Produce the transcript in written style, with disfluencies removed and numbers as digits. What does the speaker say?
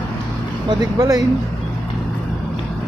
Madigbalin.